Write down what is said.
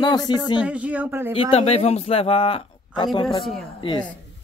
Não, sim, sim. Região para levar. E também vamos levar a lembrancinha. Isso. É.